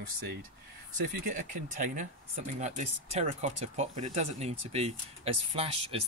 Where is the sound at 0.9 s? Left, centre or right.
Right.